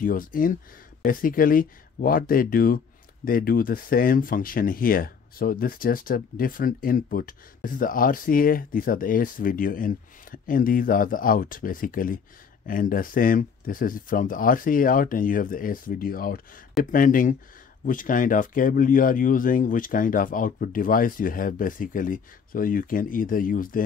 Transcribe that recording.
Videos in. Basically what they do the same function here. So this just a different input. This is the RCA, these are the S video in, and these are the out basically. And the same, this is from the RCA out, and you have the S video out, depending which kind of cable you are using, which kind of output device you have basically. So you can either use them.